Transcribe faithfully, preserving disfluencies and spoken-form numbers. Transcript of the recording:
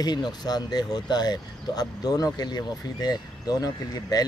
ही नुकसानदेह होता है। तो अब दोनों के लिए मुफीद है, दोनों के लिए बैलेंस।